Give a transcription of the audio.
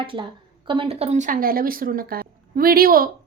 वाटला कमेंट करून सांगायला विसरू नका. व्हिडिओ.